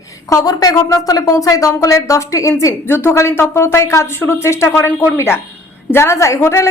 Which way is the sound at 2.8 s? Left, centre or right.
Left.